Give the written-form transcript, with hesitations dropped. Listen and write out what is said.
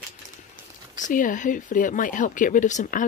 So yeah, hopefully it might help get rid of some